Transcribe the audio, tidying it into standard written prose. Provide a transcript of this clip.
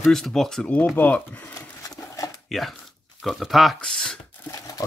Booster box at all, but yeah, got the packs.